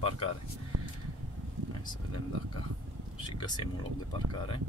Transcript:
Parcare. Hai să vedem dacă și găsim un loc de parcare.